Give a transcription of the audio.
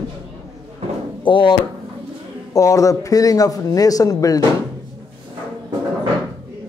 Or the feeling of nation building.